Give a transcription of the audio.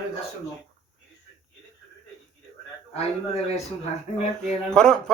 Da smoke. Aynımı da versin bana. Para.